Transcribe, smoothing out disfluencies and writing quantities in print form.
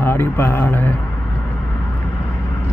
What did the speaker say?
पहाड़ ही पहाड़ है।